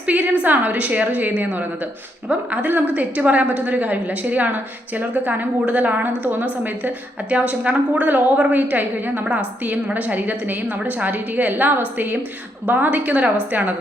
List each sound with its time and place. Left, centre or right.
0.0 s a woman's voice: right
2.5 s a woman's voice: right